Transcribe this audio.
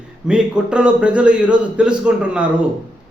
మీ కుట్రలు ప్రజలు ఈరోజు తెలుసుకుంటున్నారు.